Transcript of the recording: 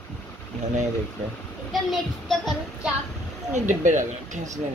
मैंने ये देखिए। इसका मिक्स तो करो चाक। ये डिब्बे लग रखे हैं इसमें।